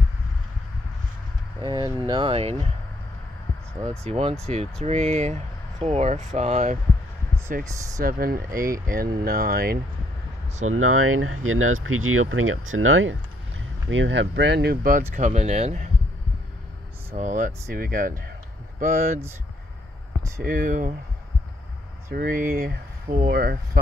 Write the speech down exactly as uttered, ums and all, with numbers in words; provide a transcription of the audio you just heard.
And nine. So let's see, one, two, three, four, five, six, seven, eight, and nine. So nine Yanez P G opening up tonight. We have brand new buds coming in. So let's see, we got buds, two, three, four, five.